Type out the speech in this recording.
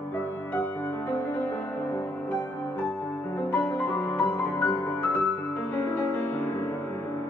(no speech)